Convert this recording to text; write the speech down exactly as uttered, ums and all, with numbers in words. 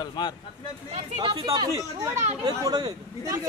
मार. तापसी, तापसी, एक फोटो घे.